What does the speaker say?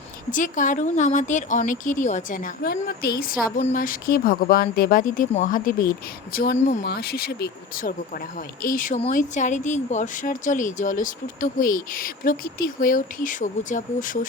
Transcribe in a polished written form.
যে কারণ আমাদের অনেকেরই অজানা। পুরাণ মতেই শ্রাবণ মাসকে ভগবান দেবাদিদেব মহাদেবের জন্ম মাস হিসাবে উৎসর্গ করা হয়। এই সময় চারিদিক বর্ষার জলে জলস্ফূর্ত হয়ে প্রকৃতি হয়ে ওঠে সবুজাভ।